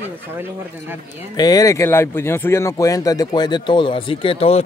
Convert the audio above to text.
Saberlos ordenar bien. Espere, que la opinión suya no cuenta, es de todo. Así que todo.